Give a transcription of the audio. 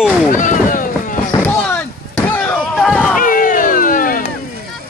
1, 2, 3.